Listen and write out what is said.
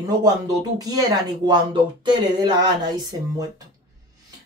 No cuando tú quieras ni cuando a usted le dé la gana, dice el muerto.